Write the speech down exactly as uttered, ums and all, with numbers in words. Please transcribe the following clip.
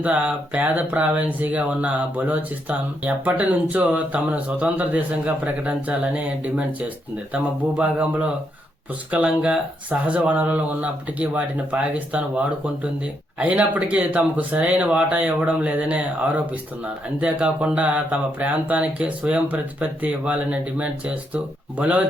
పేద ప్రావిన్సీగా ఉన్న బలోచిస్తాన్ ఎప్పటి నుంచో తమను స్వతంత్ర దేశంగా ప్రకటించాలని డిమాండ్ చేస్తుంది. తమ భూభాగంలో పుష్కలంగా సహజ వనరులు ఉన్నప్పటికీ వాటిని పాకిస్తాన్ వాడుకుంటుంది. అయినప్పటికీ తమకు సరైన వాటా ఇవ్వడం లేదని ఆరోపిస్తున్నారు. అంతేకాకుండా తమ ప్రాంతానికి స్వయం ప్రతిపత్తి ఇవ్వాలని డిమాండ్ చేస్తూ బలో.